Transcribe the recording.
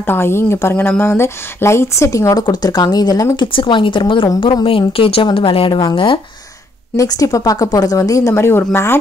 டாய். இங்கே பாருங்கள், நம்ம வந்து லைட் செட்டிங்கோட கொடுத்துருக்காங்க. இது எல்லாமே கிட்ஸுக்கு வாங்கி தரும்போது ரொம்ப ரொம்ப என்கேஜாக வந்து விளையாடுவாங்க. நெக்ஸ்ட் இப்போ பார்க்க போகிறது வந்து இந்த மாதிரி ஒரு மேட்.